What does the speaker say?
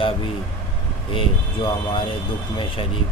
भी है जो हमारे दुख में शरीक।